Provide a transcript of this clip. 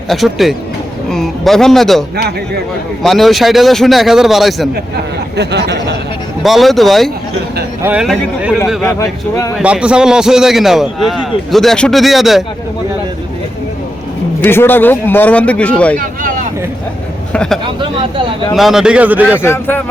61। ভয় পান নাই তো? মানে ওই 60,000 শুনে 1,000 বাড়াইছেন, ভালোই তো ভাই। ভাবতেছে আবার লস হয়ে যায় কিনা, আবার যদি 61 দিয়ে দেয়। বিষয়টা খুব মর্মান্তিক বিষয় ভাই। না না, ঠিক আছে, ঠিক আছে।